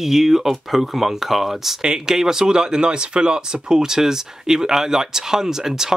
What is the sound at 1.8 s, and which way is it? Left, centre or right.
Speech, right.